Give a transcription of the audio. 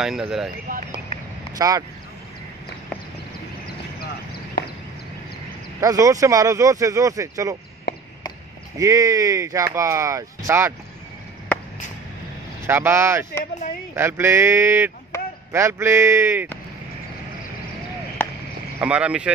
Line नजर आए। Start. क्या जोर से मारो, जोर से, जोर से, चलो। ये शाबाश, स्टार्ट, शाबाश, well played, well played. हमारा मिशन।